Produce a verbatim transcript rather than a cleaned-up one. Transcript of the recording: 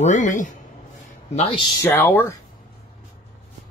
Roomy. Nice shower.